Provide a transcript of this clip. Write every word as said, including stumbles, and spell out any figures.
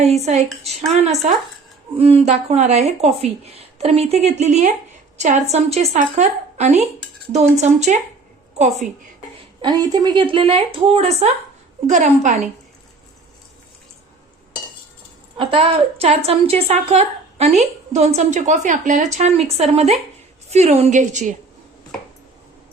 काहीसा एक छान असा दाखवणार आहे कॉफी. तर मी इथे घेतलेली आहे चार चमचे साखर आणि दोन चमचे कॉफी आणि इथे मी घेतलेलं आहे थोडंसं गरम पाणी. आता चार चमचे साखर आणि दोन चमचे कॉफी आपल्याला छान मिक्सरमध्ये फिरवून घ्यायची आहे.